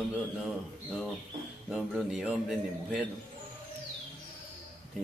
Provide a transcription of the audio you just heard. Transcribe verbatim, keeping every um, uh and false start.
No, no, no nombro ni hombre ni mujer.